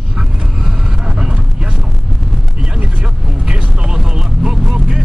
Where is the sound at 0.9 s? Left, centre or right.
Centre; by 3.8 s right.